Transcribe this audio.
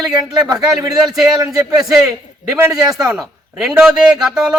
గంటలే బకాయిలు విడుదల చేయాలని చెప్పేసి డిమాండ్ చేస్తా ఉన్నాం. రెండోది, గతంలో